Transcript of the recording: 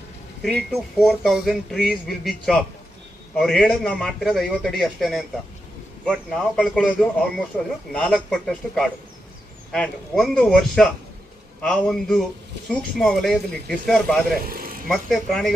3,000 to 4,000 trees will be chopped. ಅವ್ರು ಹೇಳೋದು ನಾವು ಮಾಡ್ತಿರೋದು 50 ಅಡಿ ಅಷ್ಟೇನೆ ಅಂತ, ಬಟ್ ನಾವು ಕಳ್ಕೊಳ್ಳೋದು ಆಲ್ಮೋಸ್ಟ್ ಅದ್ರ 4 ಪಟ್ಟಷ್ಟು ಕಾಡು. ಆ್ಯಂಡ್ ಒಂದು ವರ್ಷ ಆ ಒಂದು ಸೂಕ್ಷ್ಮ ವಲಯದಲ್ಲಿ ಡಿಸ್ಟರ್ಬ್ ಆದರೆ ಮತ್ತೆ ಪ್ರಾಣಿಗಳು.